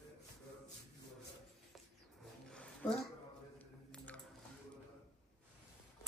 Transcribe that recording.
Bu.